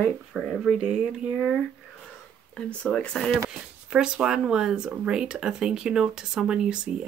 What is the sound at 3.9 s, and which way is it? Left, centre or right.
Speech, centre.